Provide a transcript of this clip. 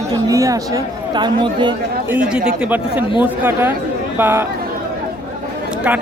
নিয়ে আসে। তার মধ্যে এই যে দেখতে পাচ্ছেন মোজ কাটা বা কাটা।